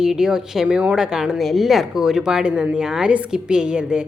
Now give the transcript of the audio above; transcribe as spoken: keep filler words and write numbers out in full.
Video ക്ഷമയോടെ കാണുന്ന എല്ലാവർക്കും ഒരുപാട് നന്ദി. ആരും സ്കിപ്പ് ചെയ്യരുത്.